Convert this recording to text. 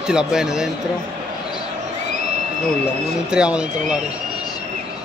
Mettila bene dentro. Nulla, non entriamo dentro l'area.